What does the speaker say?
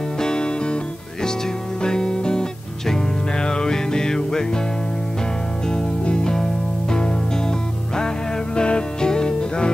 It's too late to change now anyway. For I have loved you, darling.